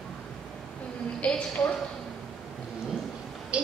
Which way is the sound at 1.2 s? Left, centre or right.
Left.